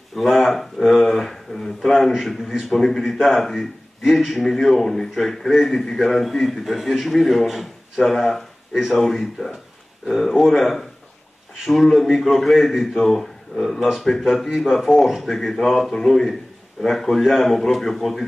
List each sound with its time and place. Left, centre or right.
0.1 s a man's voice: centre